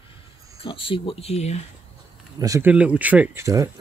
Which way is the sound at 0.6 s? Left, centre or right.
Left.